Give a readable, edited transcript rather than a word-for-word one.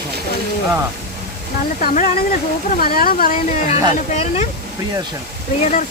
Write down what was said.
നല്ല തമിഴാണെങ്കിലും സൂപ്പർ മലയാളം പറയുന്ന ഒരാളാണ്. പേരിന്? പ്രിയദർശൻ. പ്രിയദർശൻ.